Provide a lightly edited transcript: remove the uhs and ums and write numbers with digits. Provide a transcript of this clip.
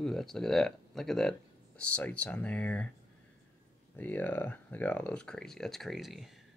Ooh, that's, look at that. Look at that sights on there. The look at all those crazy. That's crazy.